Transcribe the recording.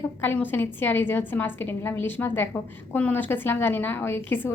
কালি মুছে নিচ্ছি। আর এই যে হচ্ছে মাছ কেটে নিলাম, ইলিশ মাছ। দেখো কোন মনস্ক ছিলাম জানি না, ওই কিছু।